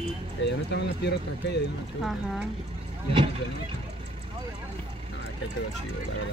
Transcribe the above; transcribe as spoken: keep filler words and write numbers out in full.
Que ya no estaban las piedras aquellas, ya no me equivoco. Ajá. Ya no se nota. Ah, que quedó chido, la verdad.